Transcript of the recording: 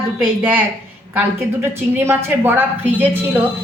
দুটো এই দেখ, কালকে দুটো চিংড়ি মাছের বড়া ফ্রিজে ছিল।